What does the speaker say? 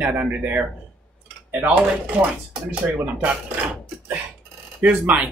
Under there at all 8 points. Let me show you what I'm talking about. Here's my